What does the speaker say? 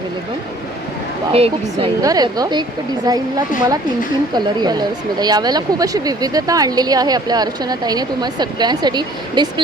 Available. हे एक खूप डिझाईन. सुंदर आहे ग. प्रत्येक डिझाईनला तुम्हाला तीन तीन कलर येणार. कलर्समध्ये यावेळेला खूप अशी विविधता आणलेली आहे आपल्या अर्चना ताईने तुम्हाला सगळ्यांसाठी डिस्प्ले.